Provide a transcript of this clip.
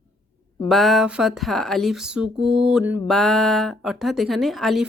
বা ফাতহা আলিফ সুকুন বা, অর্থাৎ এখানে আলিফ।